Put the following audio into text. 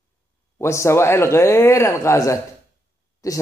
والسوائل غير الغازات.